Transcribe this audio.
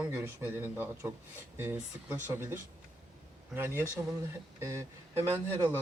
Görüşmelerin daha çok sıklaşabilir. Yani yaşamın hemen her alanı.